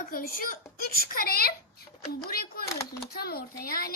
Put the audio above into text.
Bakın, şu üç kareye buraya koymuyorsunuz, tam orta yani.